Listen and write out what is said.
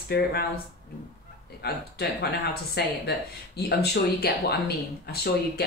Spirit realms. I don't quite know how to say it, but I'm sure you get what I mean. I'm sure you get.